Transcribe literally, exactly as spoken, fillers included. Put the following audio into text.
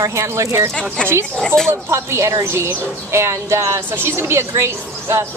Our handler here. Okay. She's full of puppy energy, and uh, so she's gonna be a great uh,